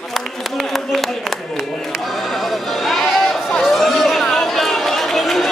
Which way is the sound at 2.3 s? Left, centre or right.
Centre.